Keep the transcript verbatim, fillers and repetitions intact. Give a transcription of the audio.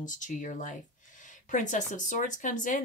To your life. Princess of Swords comes in.